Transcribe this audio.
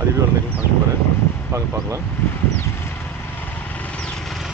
அது எப்படி வளர்ந்துருக்குன்னு காமிக்க போகிறேன். வாங்க பார்க்கலாம்.